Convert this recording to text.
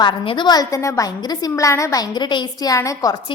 പറഞ്ഞതുപോലെ തന്നെ ഭയങ്കര സിമ്പിളാണ്, ഭയങ്കര ടേസ്റ്റിയാണ്. കുറച്ച്